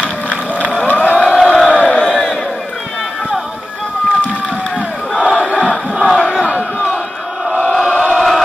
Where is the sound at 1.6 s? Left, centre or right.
Left.